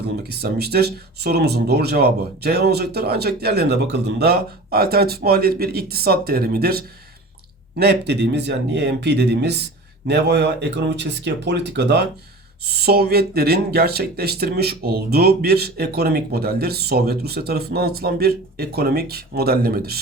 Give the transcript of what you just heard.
İstenmiştir. Sorumuzun doğru cevabı Ceyhan olacaktır. Ancak diğerlerine bakıldığında alternatif maliyet bir iktisat terimidir. NEP dediğimiz, yani NEP dediğimiz Novaya Ekonomiçeskaya Politika'da Sovyetlerin gerçekleştirmiş olduğu bir ekonomik modeldir. Sovyet Rusya tarafından atılan bir ekonomik modellemedir.